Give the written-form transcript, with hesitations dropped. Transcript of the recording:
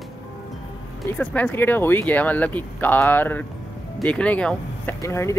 एक suspense create हो ही गया, मतलब कि कार देखने गया हूँ, सेकंड हैंड ही।